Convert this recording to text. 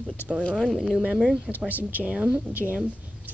What's going on with new member? That's why I said jam, jam.